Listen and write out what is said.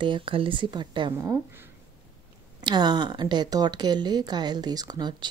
అత్తయ్య కలిసి పట్టాము. అంటే తోటకి వెళ్ళి కాయలు తీసుకుని వచ్చి.